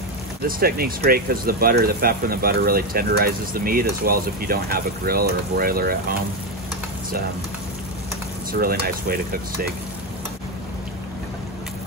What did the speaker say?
This technique's great because the fat from the butter really tenderizes the meat, as well as if you don't have a grill or a broiler at home. It's a really nice way to cook steak.